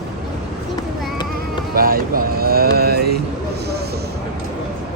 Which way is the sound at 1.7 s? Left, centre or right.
Right.